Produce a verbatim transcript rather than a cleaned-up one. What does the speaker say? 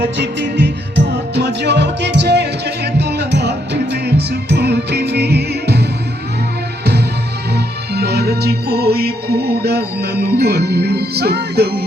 చితిని ఆత్మజ్యోతి చేతుల ఆర్పివేసుకుంటిని. మరచిపోయి కూడా నన్ను మన్నించొద్దమ్మా.